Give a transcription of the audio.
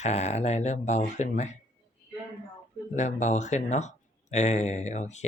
ขาอะไรเริ่มเบาขึ้นไหม เริ่มเบาขึ้น เริ่มเบาขึ้นเนาะ เออโอเค